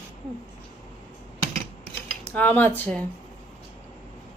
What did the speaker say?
আম আছে।